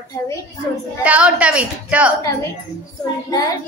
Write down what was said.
टवटवीत सुंदर. टवटवीत, ट. टवटवीत सुंदर.